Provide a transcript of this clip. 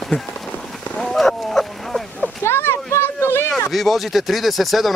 Vi vozite 37.